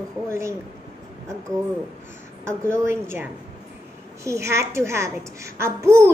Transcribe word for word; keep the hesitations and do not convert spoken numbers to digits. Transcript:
Holding a, go- a glowing gem. He had to have it. Abu.